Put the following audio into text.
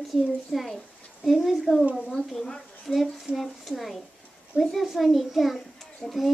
To side. Penguins go a walking, slip, slip, slide. With a funny jump, the